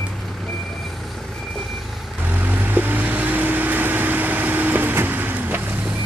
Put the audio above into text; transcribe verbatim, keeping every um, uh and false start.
(no speech)